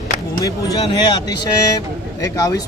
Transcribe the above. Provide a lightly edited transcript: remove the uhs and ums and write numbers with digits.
भूमिपूजन हे अतिशय एक.